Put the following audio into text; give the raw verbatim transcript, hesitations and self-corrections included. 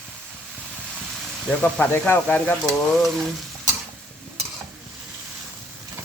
เดี๋ยวก็ผัดให้เข้ากันครับผม